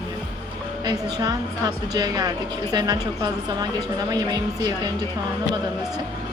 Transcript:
Neyse, şu an tatlıcıya geldik. Üzerinden çok fazla zaman geçmedi ama yemeğimizi yeterince tamamlamadığımız için.